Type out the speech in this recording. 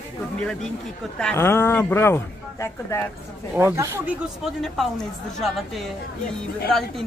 Kod Miladinke i kod Tanje. A, bravo. Tako da super. Odlično. Kako vi, gospodine Paune, izdržavate i radite?